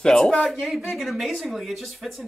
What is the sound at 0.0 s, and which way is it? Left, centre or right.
Speech, centre.